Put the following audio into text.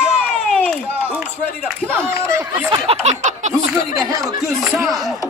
Who's ready to Come on. Yeah. Who's ready to have a good time?